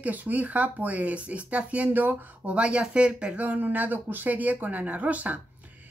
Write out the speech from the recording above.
Que su hija pues esté haciendo o vaya a hacer, perdón, una docuserie con Ana Rosa.